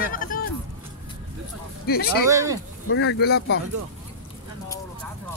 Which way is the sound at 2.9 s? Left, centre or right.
Left.